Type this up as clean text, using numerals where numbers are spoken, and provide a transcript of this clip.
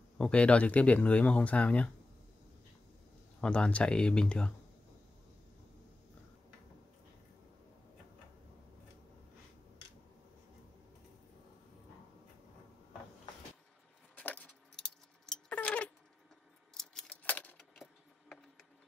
Ok, đo trực tiếp điện lưới mà không sao nhé. Hoàn toàn chạy bình thường.